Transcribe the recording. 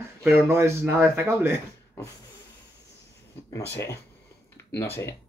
Pero no es nada destacable. No sé. No sé.